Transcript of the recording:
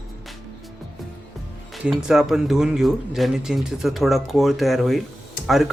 चिंच आपण धुवून घेऊ, ज्याने चिंचेचा थोडा कोळ तयार होईल. अर्क.